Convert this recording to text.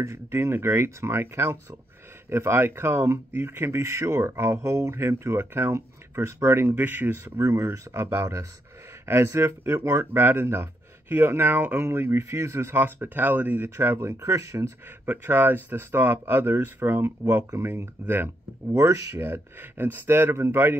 Denigrates my counsel. If I come, you can be sure I'll hold him to account for spreading vicious rumors about us. As if it weren't bad enough, he now only refuses hospitality to traveling Christians, but tries to stop others from welcoming them. Worse yet, instead of inviting